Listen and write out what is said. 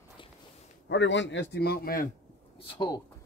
Alright everyone, SD Mountain Man. So,